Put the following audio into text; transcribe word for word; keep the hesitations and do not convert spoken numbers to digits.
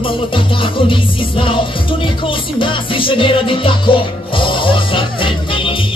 Malo tata, ako nisi znao, to niko osim nas više ne radi tako. O, za te.